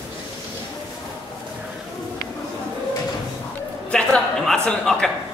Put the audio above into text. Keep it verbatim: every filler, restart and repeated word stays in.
Þetta er matsalinn okkar.